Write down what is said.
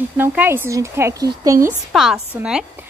Não quer isso, a gente quer que tenha espaço, né?